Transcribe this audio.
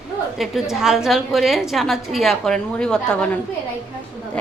তো একটু ঝাল ঝাল করে চানা ইয়া করেন, মুড়ি ভর্তা বানান।